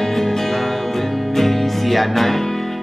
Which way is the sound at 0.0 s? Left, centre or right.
Centre.